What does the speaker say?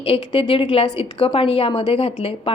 1 ते 1.5 ग्लास इतकं पाणी यामध्ये घातले.